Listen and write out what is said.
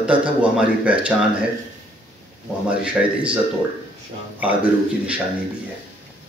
था वो हमारी पहचान है, वो हमारी शायद इज़्ज़त और आबरू की निशानी भी है।